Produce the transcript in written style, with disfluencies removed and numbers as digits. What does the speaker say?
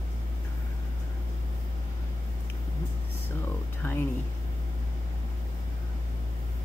So tiny.